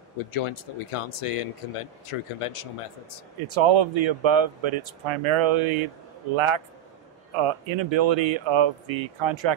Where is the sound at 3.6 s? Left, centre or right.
Right.